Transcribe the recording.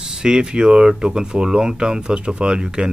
Save your token for long term. First of all, you can